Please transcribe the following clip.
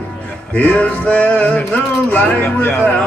Is there no light without?